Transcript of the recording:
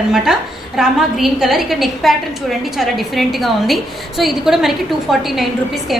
అనమాట. Rama green colour. ఇక్కడ neck pattern చూడండి, చాలా డిఫరెంట్ గా ఉంది. సో ఇది కూడా మనకి 249 రూపీస్కి.